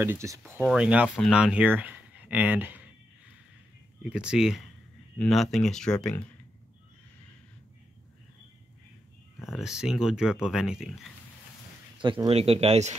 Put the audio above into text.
Already just pouring out from down here, and you can see nothing is dripping. Not a single drip of anything. It's looking really good, guys.